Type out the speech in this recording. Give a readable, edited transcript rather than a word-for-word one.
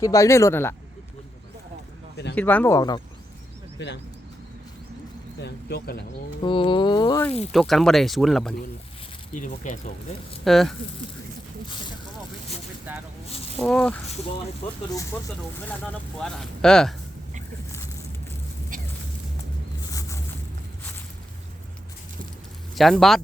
คิดว่าอยู่ในรถนั่นล่ะ คิดว่ามันบ่ออกดอก เป็นหยัง เป็นหยัง จกกันแล้ว โอ้ โอ้ย จกกันบ่ได้ ศูนย์ละบัดนี้ ที่นี่บ่แก้ส่งเด้ เออ โอ้ กูบอกให้ปลดกระดุม ปลดกระดุม เวลานอนนำผัวน่ะ เออ จารย์บาส